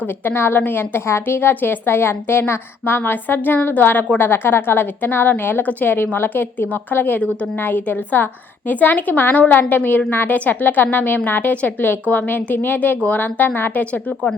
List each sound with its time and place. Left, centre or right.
0.0 s a woman's voice: left
10.3 s a woman's voice: left